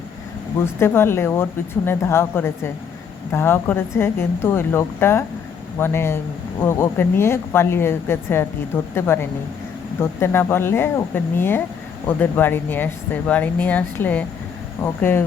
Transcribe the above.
বুঝতে পারলে ওর পিছনে ধাওয়া করেছে, ধাওয়া করেছে, কিন্তু ওই লোকটা মানে ওকে নিয়ে পালিয়ে গেছে আর কি, ধরতে পারেনি। ধরতে না পারলে ওকে নিয়ে ওদের বাড়ি নিয়ে আসছে। বাড়ি নিয়ে আসলে ওকে।